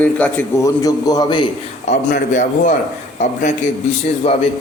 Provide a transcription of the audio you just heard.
কাছে গ্রহণযোগ্য হবে। আপনার ব্যবহার আপনাকে বিশেষভাবে।